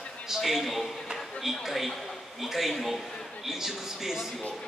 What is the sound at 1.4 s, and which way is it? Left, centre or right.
A man's voice, centre.